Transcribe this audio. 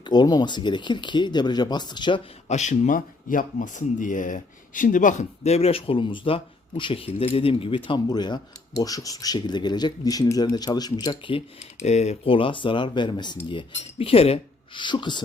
Olmaması gerekir ki debriyaja bastıkça aşınma yapmasın diye. Şimdi bakın, debriyaj kolumuzda bu şekilde, dediğim gibi tam buraya boşluksuz bir şekilde gelecek. Dişin üzerinde çalışmayacak ki kola zarar vermesin diye. Bir kere şu kısım.